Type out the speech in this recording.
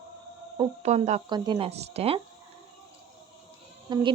ಉಪ್ಪೊಂದು ಹಾಕ್ಕೊತೀನಿ ಅಷ್ಟೇ. ನಮಗೆ.